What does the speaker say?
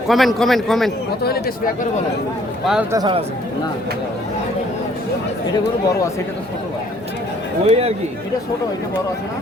Comment comment comment. কত হলে বেশি একবারে বলো। 5টা ছাড় আছে। না, এটা গরু বড় আছে, এটা তো ছোট ভাই। ওই আর কি। এটা ছোট, এটা বড় আছে না।